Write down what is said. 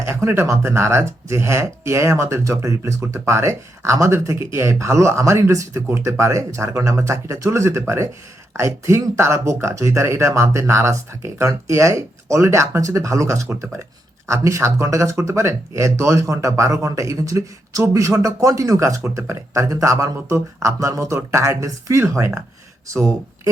এখন এটা মানতে নারাজ যে হ্যাঁ, এআই আমাদের জবটা রিপ্লেস করতে পারে, আমাদের থেকে এআই ভালো আমার ইন্ডাস্ট্রিতে করতে পারে, যার কারণে আমার চাকরিটা চলে যেতে পারে। I think তারা বোকা যদি তারা এটা মানতে নারাজ থাকে, কারণ এআই অলরেডি আপনার সাথে ভালো কাজ করতে পারে। আপনি 7 ঘন্টা কাজ করতে পারেন, এআই 10 ঘন্টা, 12 ঘন্টা, ইভেন্চুয়ালি 24 ঘন্টা কন্টিনিউ কাজ করতে পারে। তার কিন্তু আমার মতো, আপনার মতো টায়ার্ডনেস ফিল হয় না। সো।